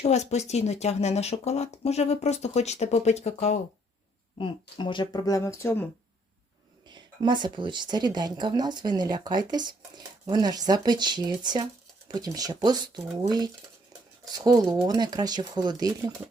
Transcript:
Що вас постійно тягне на шоколад? Може, ви просто хочете попити какао? Може, проблема в цьому? Маса вийде ріденька в нас, ви не лякайтесь, вона ж запечеться, потім ще постоїть, схолоне, краще в холодильнику.